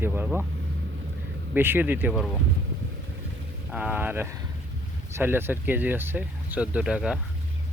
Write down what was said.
পারবো, বেশিও দিতে পারবো। আর সাইলাসের কেজি হচ্ছে 14 টাকা।